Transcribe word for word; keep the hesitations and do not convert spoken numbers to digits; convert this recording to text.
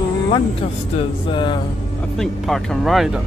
Lancaster's, uh, I think, park and ride.